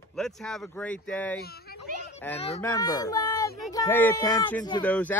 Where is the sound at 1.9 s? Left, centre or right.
Right.